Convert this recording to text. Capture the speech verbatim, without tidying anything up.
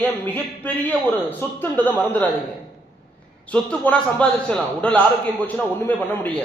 மிகப்பெரிய ஒரு சொத்துன்றதை மறந்துடாதீங்க. சொத்து போனா சம்பாதிச்சலாம், உடல் ஆரோக்கியம் போச்சுன்னா ஒண்ணுமே பண்ண முடியாது.